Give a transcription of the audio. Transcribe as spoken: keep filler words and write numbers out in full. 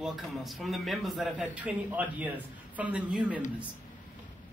Welcome us, from the members that have had twenty odd years, from the new members.